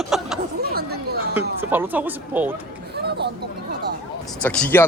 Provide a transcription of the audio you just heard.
누가 만든 거야? 진짜 발로 차고 싶어. 어떡해. 하나도 안 똑똑하다. 진짜 기계.